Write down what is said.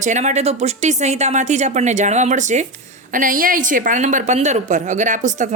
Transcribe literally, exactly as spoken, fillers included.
છે. એના માટે તો પુષ્ટિ સંહિતામાંથી જ આપણને જાણવા મળશે. અને અહીંયા છે પાના નંબર પંદર ઉપર, અગર આ પુસ્તક.